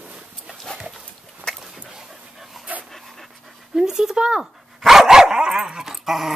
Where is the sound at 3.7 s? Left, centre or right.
Centre.